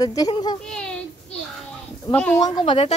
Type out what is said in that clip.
Mapuwan ko madeta.